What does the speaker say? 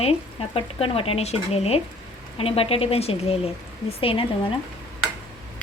ह्या पटकन वाटाणे शिजलेले आहेत आणि बटाटे पण शिजलेले आहेत. दिसतंय ना तुम्हाला?